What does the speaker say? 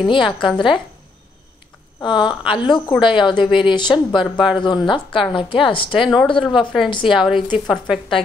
ಯಾಕಂದರೆ ಅಲ್ಲೂ ಕೂಡ ಯಾವುದೇ ವೇರಿಯೇಷನ್ ಬರಬಾರ್ದು ಅನ್ನೋ ಕಾರಣಕ್ಕೆ ಅಷ್ಟೇ. ನೋಡಿದ್ರಲ್ವ ಫ್ರೆಂಡ್ಸ್, ಯಾವ ರೀತಿ ಪರ್ಫೆಕ್ಟಾಗಿ.